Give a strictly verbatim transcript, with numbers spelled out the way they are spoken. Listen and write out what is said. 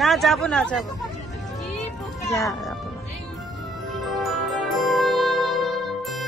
না যাবো না, যাবো যা যাবো না।